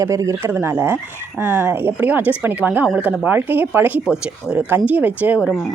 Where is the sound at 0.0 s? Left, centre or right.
Right.